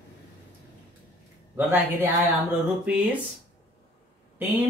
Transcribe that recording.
गर्दाखेरि आयो हाम्रो रुपिस 10।